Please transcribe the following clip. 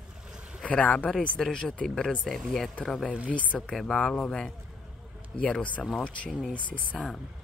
Hrabar izdržati brze vjetrove, visoke valove, jer u samoći nisi sam.